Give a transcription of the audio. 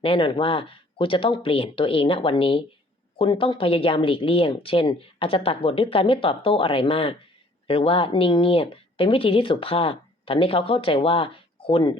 แน่นอนว่าคุณจะต้องเปลี่ยนตัวเองณวันนี้ คุณต้องพยายามหลีกเลี่ยง เช่น อาจจะตัดบทด้วยการไม่ตอบโต้อะไรมาก หรือว่านิ่งเงียบเป็นวิธีที่สุภาพทำให้เขาเข้าใจว่าคุณ